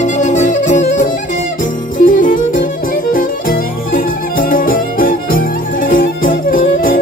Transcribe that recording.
(no speech)